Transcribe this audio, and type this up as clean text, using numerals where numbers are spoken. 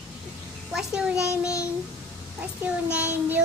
What's your name? What's your name?